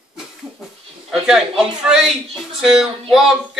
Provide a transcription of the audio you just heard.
Okay, on 3, 2, 1, go.